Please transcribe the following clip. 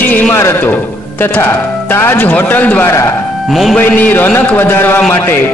ઇમારતો તથા તાજ હોટલ દ્વારા મુંબઈની રોનક વધારવા માટે.